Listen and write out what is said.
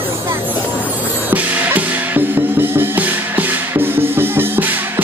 (no speech)